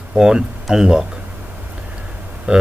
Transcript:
on unlock.